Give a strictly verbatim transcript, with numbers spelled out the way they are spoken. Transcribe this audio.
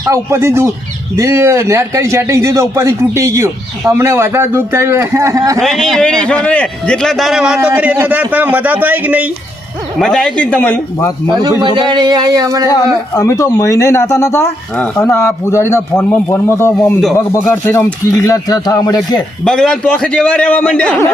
આ ઉપરથી દુ- દિલ નેટ કરી સેટિંગ થયું તો ઉપરથી તૂટી ગયું. અમને વધારે દુઃખ થયું. રોહિણી, રોહિણી, સોનરે, જેટલા તારે વાતો કરી એટલા તારે તને મજા તો આવી કે નહીં? મજા આવી હતી ને તમને? વાત મને હજુ મજા નહીં આવી અમને. અમે અમે તો મહિને નાતા નતા હા. અને આ પૂજારીના ફોનમાં ફોનમાં તો આમ બગ બગાડ થઈને આમ કિલકિલાટ થવા મળ્યા કે. બગલા પોખ જેવા રહેવા માંડ્યા.